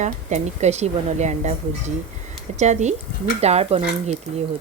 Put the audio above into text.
त्यांनी कशी बनवली अंडा भुर्जी. त्याच्या आधी मी डाळ बनवून घेतली होती.